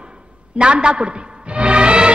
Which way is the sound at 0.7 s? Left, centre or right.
Right.